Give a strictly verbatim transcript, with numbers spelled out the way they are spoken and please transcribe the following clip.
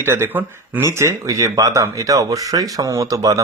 এটা দেখুন, নিচে ওই যে বাদাম, এটা অবশ্যই সম্ভবত বাদাম।